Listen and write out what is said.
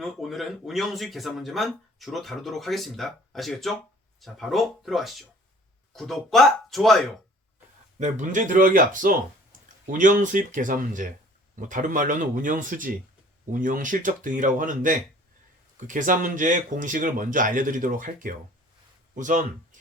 오늘은 운영수입 계산 문제만 주로 다루도록 하겠습니다. 아시겠죠? 자, 바로 들어가시죠. 구독과 좋아요. 네, 문제 들어가기 앞서 운영수입 계산 문제, 뭐 다른 말로는 운영수지, 운영실적 등이라고 하는데 그 계산 문제의 공식을 먼저 알려드리도록 할게요. 우선